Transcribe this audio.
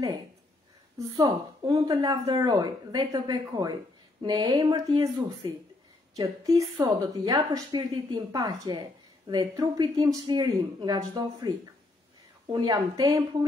Lehtë. Zot, unë të lavdëroj dhe të bekoj në emër të Jezusit, që ti sot do t'i japësh shpirtit tim paqe dhe trupit tim çlirim nga çdo frikë. Unë jam tempulli.